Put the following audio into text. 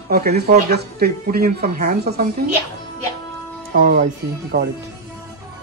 Okay, this for just putting in some hands or something? Yeah. Oh, I see. Got it.